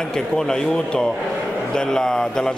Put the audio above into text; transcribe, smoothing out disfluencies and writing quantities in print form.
Anche con l'aiuto della